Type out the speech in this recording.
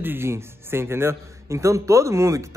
De jeans, você entendeu? Então todo mundo que